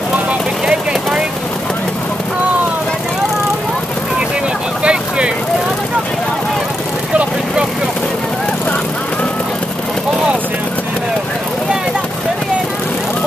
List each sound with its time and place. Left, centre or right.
4.8 s vehicle: right